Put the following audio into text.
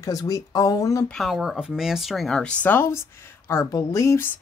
Because we own the power of mastering ourselves, our beliefs.